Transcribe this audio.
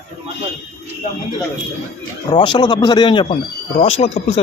రోషర్లో తప్పులు సరి చేయమని చెప్పండి. రోషర్లో తప్పులు.